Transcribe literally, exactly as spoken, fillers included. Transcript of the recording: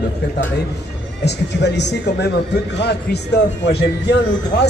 De préparer. Est-ce que tu vas laisser quand même un peu de gras, Christophe? Moi, j'aime bien le gras.